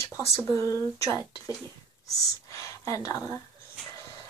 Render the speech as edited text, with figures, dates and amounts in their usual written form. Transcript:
Possible dread videos and others.